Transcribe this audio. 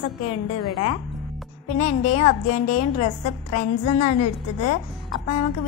ഒക്കെ ഉണ്ട് ഇവിടെ. പിന്നെ എന്റെയും അബ്ദുവിന്റെയും ഡ്രസ്സ് ട്രെൻഡ്സ് എന്നാണ് എടുത്തത്. അപ്പോൾ നമുക്ക്.